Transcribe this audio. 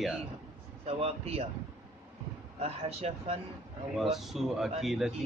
سواقيا أحشفا وسوء كيلة.